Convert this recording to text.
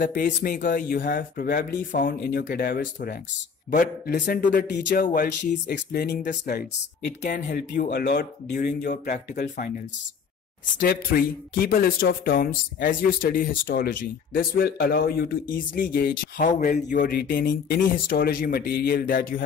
The pacemaker you have probably found in your cadaver's thorax. But listen to the teacher while she is explaining the slides. It can help you a lot during your practical finals. Step 3. Keep a list of terms as you study histology. This will allow you to easily gauge how well you are retaining any histology material that you